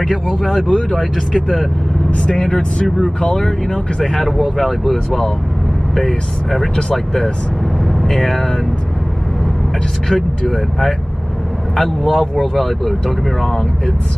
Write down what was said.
I get World Rally Blue? Do I just get the standard Subaru color, you know, because they had a World Rally Blue as well, base, just like this. And I just couldn't do it. I love World Rally Blue, don't get me wrong. It's